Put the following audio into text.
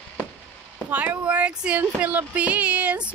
Fireworks in Philippines.